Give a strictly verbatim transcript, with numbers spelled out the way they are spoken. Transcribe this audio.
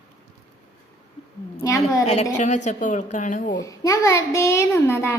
ഞാൻ വെറുതെ എലക്ഷൻ വെച്ചപ്പോൾ ഓൾക്കാണ് വോട്ട്. ഞാൻ വെറുതെ നിന്നതാണ്.